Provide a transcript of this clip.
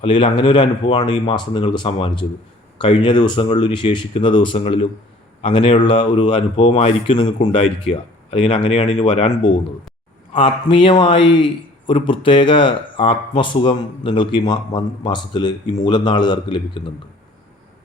അല്ലെങ്കിൽ അങ്ങനെ ഒരു അനുഭവമാണ് ഈ മാസം നിങ്ങൾക്ക് സമ്മാനിച്ചത്. കഴിഞ്ഞ ദിവസങ്ങളിലും ഇനി ശേഷിക്കുന്ന ദിവസങ്ങളിലും അങ്ങനെയുള്ള ഒരു അനുഭവമായിരിക്കും നിങ്ങൾക്കുണ്ടായിരിക്കുക, അല്ലെങ്കിൽ അങ്ങനെയാണ് ഇനി വരാൻ പോകുന്നത്. ആത്മീയമായി ഒരു പ്രത്യേക ആത്മസുഖം നിങ്ങൾക്ക് ഈ മാസത്തിൽ ഈ മൂലം നാളുകാർക്ക് ലഭിക്കുന്നുണ്ട്.